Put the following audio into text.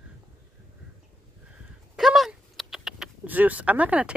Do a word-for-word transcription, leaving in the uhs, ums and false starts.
Come on. Zeus, I'm not gonna take